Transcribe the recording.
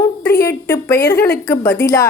108 பெயர்களுக்கு பதிலாக.